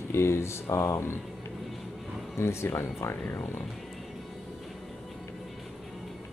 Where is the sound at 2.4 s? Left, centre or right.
Left.